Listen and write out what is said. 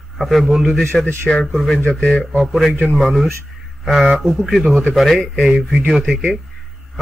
আপনার বন্ধুদের সাথে শেয়ার করবেন যাতে অপর একজন মানুষ উপকৃত হতে পারে এই ভিডিও থেকে।